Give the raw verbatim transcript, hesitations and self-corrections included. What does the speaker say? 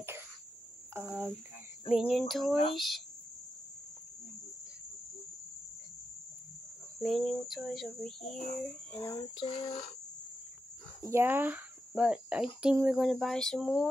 Um, Minion toys. Minion toys over here and on there. Yeah, but I think we're gonna buy some more.